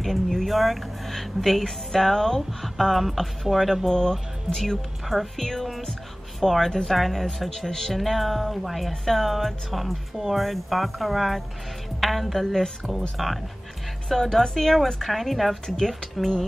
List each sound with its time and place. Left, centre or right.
0.5 s a woman's voice: centre
12.5 s speech: centre
13.2 s speech: centre
14.0 s speech: centre